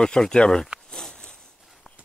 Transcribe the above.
Октябрь.